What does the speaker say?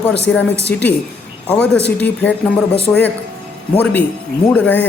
Ceramic city, Awadh city, flat number 201, Morbi, મૂળ રહે.